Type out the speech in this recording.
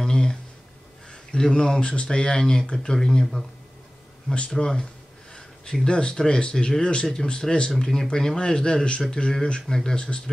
Или в новом состоянии, который не был настроен. Всегда стресс. Ты живешь с этим стрессом, ты не понимаешь даже, что ты живешь иногда со стрессом.